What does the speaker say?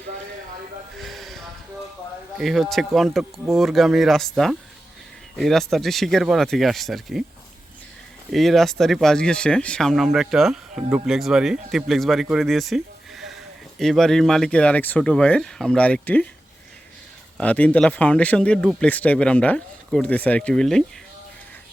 এই হচ্ছে কণ্টকপুরগামী রাস্তা। এই রাস্তাটি শিকেরপাড়া থেকে আসছে আর কি। এই রাস্তারই পাশ ঘেঁষে সামনে আমরা একটা ডুপ্লেক্স বাড়ি, ট্রিপ্লেক্স বাড়ি করে দিয়েছি। এই বাড়ির মালিকের আরেক ছোট ভাইয়ের আমরা আরেকটি তিনতলা ফাউন্ডেশন দিয়ে ডুপ্লেক্স টাইপের আমরা করতেছি আরেকটি বিল্ডিং।